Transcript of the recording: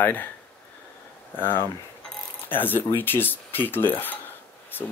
As it reaches peak lift. So